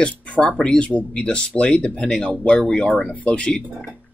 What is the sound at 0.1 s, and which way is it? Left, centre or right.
Speech, left.